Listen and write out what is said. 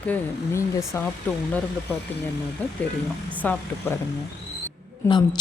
நீங்கள் சாப்பிட்டு உணர்ந்து பார்த்தீங்கன்னா தான் தெரியும். சாப்பிட்டு பாருங்கள். நம்.